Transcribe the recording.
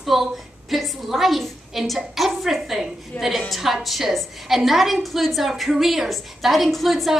Puts life into everything that it touches. And that includes our careers, that includes our